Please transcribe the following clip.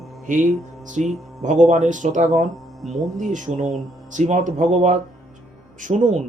হে শ্রী ভগবানের শ্রোতাগণ, মন দিয়ে শুনুন, শ্রীমদ্ ভগবত শুনুন।